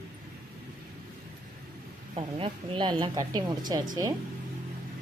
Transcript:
பாருங்கள், ஃபுல்லாக எல்லாம் கட்டி முடிச்சாச்சு.